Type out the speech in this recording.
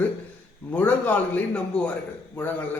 முழங்கால்களை நம்புவார்கள். முழங்கால்.